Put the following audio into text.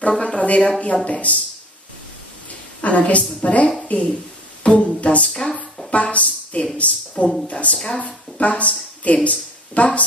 Roca enrere i el pes. En aquesta paret i punta, escaf, pas, temps, punta, escaf, pas, temps, pas.